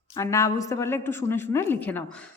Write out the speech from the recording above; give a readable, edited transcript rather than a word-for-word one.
আর না বুঝতে পারলে একটু শুনে শুনে লিখে নাও।